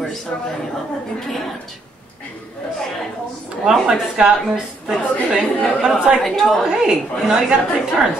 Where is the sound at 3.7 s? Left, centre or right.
Right.